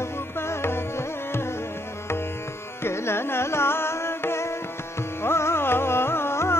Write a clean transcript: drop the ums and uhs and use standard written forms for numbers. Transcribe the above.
उपजे केलन लागे ओ।